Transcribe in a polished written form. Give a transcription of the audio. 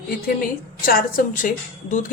इथे मी 4 चमचे दूध.